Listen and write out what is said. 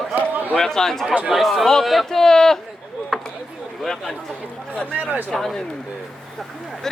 이거 약간 배트. 이거 약간 카메라에서 하는.